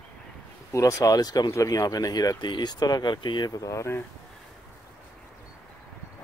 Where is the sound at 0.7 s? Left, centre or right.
Left.